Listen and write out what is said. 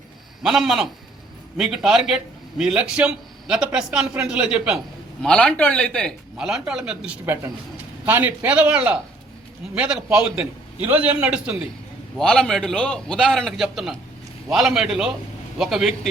మనం మీకు టార్గెట్, మీ లక్ష్యం గత ప్రెస్ కాన్ఫరెన్స్లో చెప్పాం. మాలాంటి వాళ్ళు అయితే మాలాంటి వాళ్ళ మీద దృష్టి పెట్టండి, కానీ పేదవాళ్ళ మీదకు పోవద్దని. ఈరోజు ఏం నడుస్తుంది వాలమేడులో? ఉదాహరణకు చెప్తున్నాను, వాలమేడులో ఒక వ్యక్తి.